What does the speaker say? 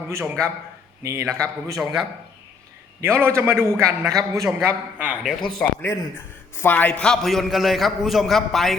คุณผู้ชมครับ นี่แหละครับคุณผู้ชมครับ เดี๋ยวเราจะมาดูกันนะครับคุณผู้ชมครับเดี๋ยวทดสอบเล่นไฟล์ภาพยนตร์กันเลยครับคุณผู้ชมครับไป